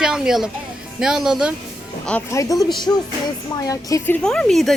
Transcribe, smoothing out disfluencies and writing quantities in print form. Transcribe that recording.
Almayalım. Ne alalım? Aa, faydalı bir şey olsun Esma ya. Kefir var mıydı?